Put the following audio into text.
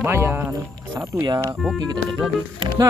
Lumayan, satu ya. Oke, kita cari lagi. Nah,